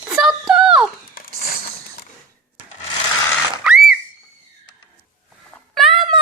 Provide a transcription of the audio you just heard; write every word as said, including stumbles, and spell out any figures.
Co to? Mamo!